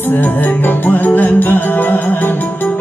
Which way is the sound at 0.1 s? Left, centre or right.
Left.